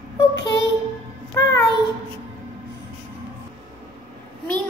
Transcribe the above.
Okay, bye.